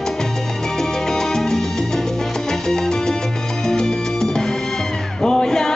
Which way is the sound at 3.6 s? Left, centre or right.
Centre.